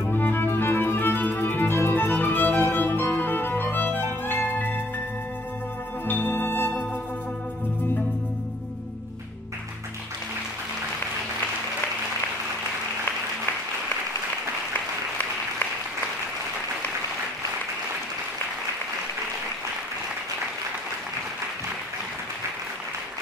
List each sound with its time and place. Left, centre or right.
0.0 s music: left
6.0 s music: left